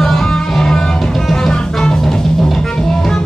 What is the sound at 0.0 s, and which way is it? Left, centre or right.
Music, centre.